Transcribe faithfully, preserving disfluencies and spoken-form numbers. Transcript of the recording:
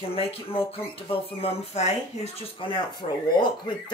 Can make it more comfortable for Mum Faye, who's just gone out for a walk with